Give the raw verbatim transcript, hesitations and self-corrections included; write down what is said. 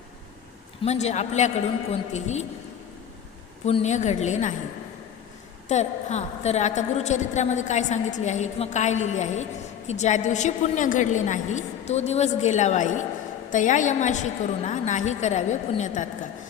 म्हणजे आपल्याकडून कोणतेही पुण्य घडले नाही. तर हां, तर आता गुरुचरित्रामध्ये काय सांगितले आहे किंवा काय लिहिले आहे की ज्या दिवशी पुण्य घडले नाही तो दिवस गेला वाई, तया यमाशी करुणा नाही करावे पुण्य तात्काळ.